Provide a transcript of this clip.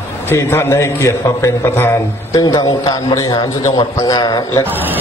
ที่ท่านได้ให้เกียรติมาเป็นประธาน ซึ่งทางองค์การบริหารส่วนจังหวัดพังงาและ